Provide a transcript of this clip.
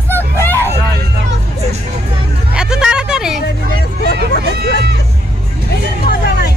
এত তাড়াতাড়ি।